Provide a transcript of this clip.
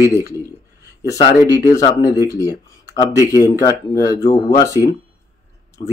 देख लीजिए। ये सारे डिटेल्स आपने देख लिए। अब देखिए इनका जो हुआ सीन।